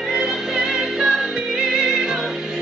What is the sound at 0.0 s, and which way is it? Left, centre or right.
Music, centre.